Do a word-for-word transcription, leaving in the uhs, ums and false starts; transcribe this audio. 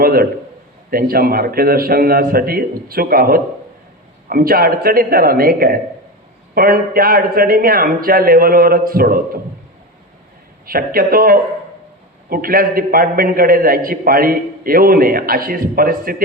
सर्वजण त्यांच्या मार्गदर्शनासाठी उत्सुक आहोत. आमच्या अडचणी तर अनेक आहेत, पण त्या अडचणी मी आमच्या लेवलवरच सोडवतो. शक्यतो कुठल्याच डिपार्टमेंटकडे जायची पाळी येऊ नये अशीच परिस्थिती.